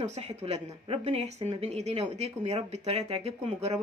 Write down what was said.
وصحة ولادنا. ربنا يحسن ما بين ايدينا وايديكم يا رب. الطريقة تعجبكم وجربوا.